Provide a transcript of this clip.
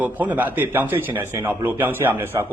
ဖုန်းနံပါတ်အသစ်ပြောင်းချိတ်ချင်တယ်ဆိုရင်တော့ဘယ်လိုပြောင်းချိတ်ရမလဲဆိုတာ။